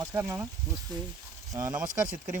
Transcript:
नमस्कार नाना. नमस्ते. नमस्कार शेतकरी.